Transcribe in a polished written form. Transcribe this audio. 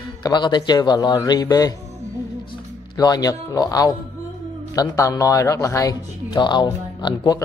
Các bác có thể chơi vào loa Ribe, loa Nhật, loa Âu, đánh Tannoy rất là hay cho Âu, Anh Quốc.